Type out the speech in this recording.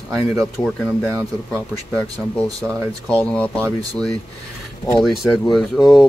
I ended up torquing them down to the proper specs on both sides. Called them up, obviously. All they said was, oh,